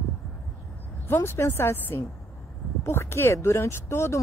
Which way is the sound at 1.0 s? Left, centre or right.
Left.